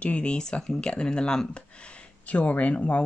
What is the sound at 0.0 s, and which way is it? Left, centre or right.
Speech, left.